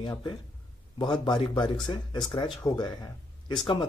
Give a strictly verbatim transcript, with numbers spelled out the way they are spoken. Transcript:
यहाँ पे बहुत बारीक बारीक से स्क्रैच हो गए हैं। इसका मतलब।